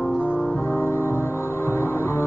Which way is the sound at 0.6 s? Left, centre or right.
Left.